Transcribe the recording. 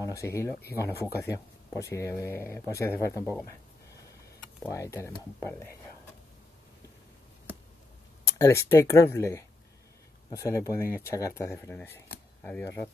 Sigilo y con ofuscación, por si hace falta un poco más. Pues ahí tenemos un par de ellos. El Stay Crosley. No se le pueden echar cartas de frenesí. Adiós, rato.